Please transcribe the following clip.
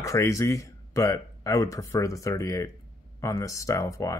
Crazy, but I would prefer the 38 on this style of watch.